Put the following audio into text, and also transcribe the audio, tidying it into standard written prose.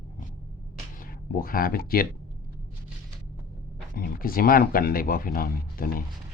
บวก5เป็น7นี่มันคือสิมานำกันได้บ่พี่น้องนี่ตัวนี้